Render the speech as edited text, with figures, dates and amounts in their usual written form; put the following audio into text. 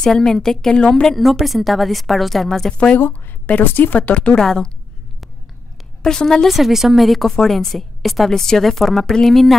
Inicialmente que el hombre no presentaba disparos de armas de fuego, pero sí fue torturado. Personal del Servicio Médico Forense estableció de forma preliminar.